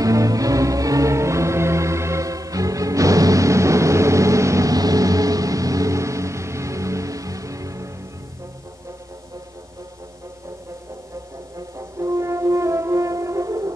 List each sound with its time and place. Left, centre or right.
0.0 s music: right
11.5 s french horn: right